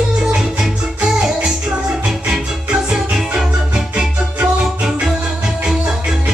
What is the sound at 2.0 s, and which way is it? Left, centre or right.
Music, centre.